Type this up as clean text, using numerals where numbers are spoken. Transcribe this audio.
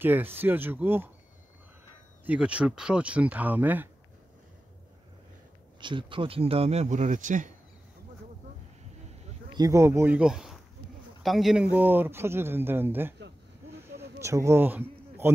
개 씌워주고 이거 줄 풀어준 다음에 뭐라 그랬지? 이거 당기는 거를 풀어줘야 된다는데 저거.